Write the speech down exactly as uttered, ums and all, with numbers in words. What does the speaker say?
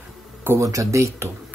Come ho già detto,